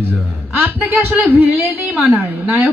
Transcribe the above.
আপনাকে আসলে ভিলেনই মানায়, নায়ক।